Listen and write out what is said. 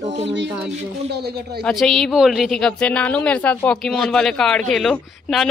Pokemon card. अच्छा, यही बोल रही थी कब से, नानू मेरे साथ पोकेमोन वाले कार्ड खेलो नानू।